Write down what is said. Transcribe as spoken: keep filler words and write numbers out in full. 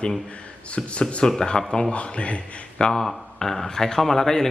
จริงสุดๆๆนะครับต้องบอกเลย ก็อ่าใครเข้ามาแล้วก็อย่าลืม